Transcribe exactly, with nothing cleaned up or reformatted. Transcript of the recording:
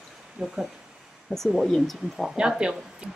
有可能。还是我眼睛花花？你要点。